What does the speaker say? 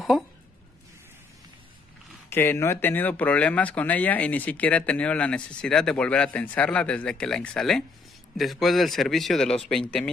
Ojo, que no he tenido problemas con ella y ni siquiera he tenido la necesidad de volver a tensarla desde que la instalé. Después del servicio de los 20,000.